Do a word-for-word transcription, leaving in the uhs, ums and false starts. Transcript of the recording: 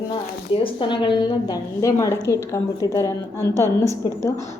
ದೇವಸ್ಥಾನಗಳೆಲ್ಲ ದಂಧೆ ಮಾಡೋಕ್ಕೆ ಇಟ್ಕೊಂಡ್ಬಿಟ್ಟಿದ್ದಾರೆ ಅಂತ ಅನ್ನಿಸ್ಬಿಡ್ತು.